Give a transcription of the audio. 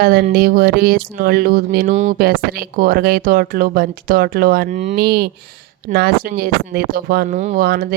కాదండి, వరి వేసిన వాళ్ళు మినుము, పెసరి, కూరగాయ తోటలు, బంతి తోటలు అన్నీ నాశనం చేసింది ఈ తుఫాను. వాన.